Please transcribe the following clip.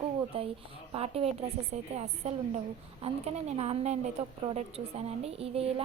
పోతాయి. Party wear dresses అయితే అస్సలు ఉండవు. అందుకనే నేను ఆన్లైన్లో అయితే ఒక ప్రోడక్ట్ చూశానండి. ఇది ఎలా.